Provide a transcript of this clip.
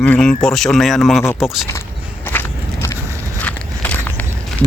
Yung portion na yan, mga kapoks.